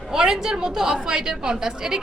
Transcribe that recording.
অরেঞ্জের মধ্যে অফ হোয়াইটের কন্ট্রাস্ট। এটা।